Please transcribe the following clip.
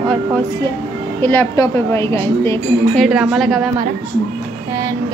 और होशिया ये लैपटॉप है भाई गाइस, देख ये ड्रामा लगा हुआ है हमारा। एंड।